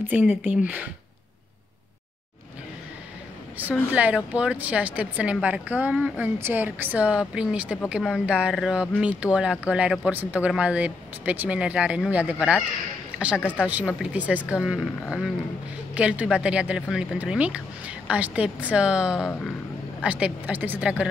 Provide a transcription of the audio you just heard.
Puțin de timp. Sunt la aeroport și aștept să ne îmbarcăm. Încerc să prind niște Pokémon, dar mitul ăla că la aeroport sunt o grămadă de specimene rare nu e adevărat. Așa că stau și mă plictisesc, îmi cheltui bateria telefonului pentru nimic. Aștept să treacă.